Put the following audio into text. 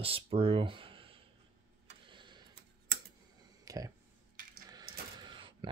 The sprue. Okay.